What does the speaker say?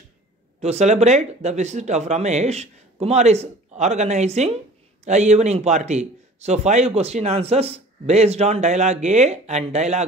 To celebrate the visit of Ramesh, Kumar is organizing a evening party. So 5 question answers based on dialogue A and dialogue.